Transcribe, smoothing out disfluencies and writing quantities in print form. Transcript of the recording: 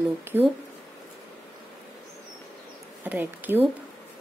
Blue cube, red cube.